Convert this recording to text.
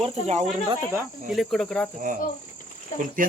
वरचं जे आवरण राहतं का, ते लय कडक राहतं. पण.